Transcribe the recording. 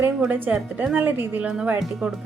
ഇത്രയും കൂടെ ചേർത്തിട്ട് നല്ല രീതിയിലൊന്ന് വഴറ്റി കൊടുക്കാം.